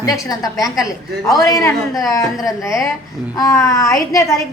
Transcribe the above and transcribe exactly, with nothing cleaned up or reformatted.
ಅಧ್ಯಕ್ಷರಂತ ಬ್ಯಾಂಕಲ್ಲಿ ಅವ್ರೇನು ಅಂದ್ರ ಅಂದ್ರಂದ್ರೆ ಐದನೇ ತಾರೀಕು.